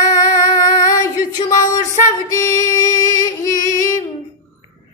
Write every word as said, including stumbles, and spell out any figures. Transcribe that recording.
Yüküm ağır sevdiğim.